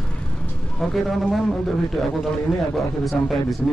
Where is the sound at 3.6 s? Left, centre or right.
Left.